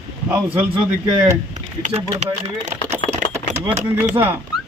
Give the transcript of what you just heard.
ನಾವು ಸಲ್ಲಿಸೋದಕ್ಕೆ ಇಚ್ಛೆ ಪಡ್ತಾ ಇದ್ದೀವಿ. ಇವತ್ತಿನ ದಿವಸ.